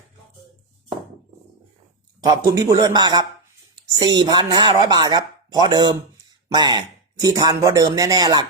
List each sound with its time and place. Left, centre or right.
2.2 s speech: centre